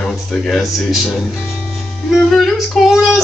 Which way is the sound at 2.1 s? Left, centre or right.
Centre.